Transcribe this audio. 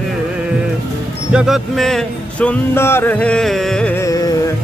जगत में सुंदर है।